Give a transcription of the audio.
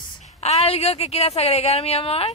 ¿Algo que quieras agregar, mi amor?